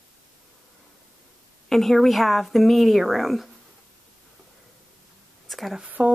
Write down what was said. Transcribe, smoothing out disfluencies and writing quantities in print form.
And here we have the media room. It's got a full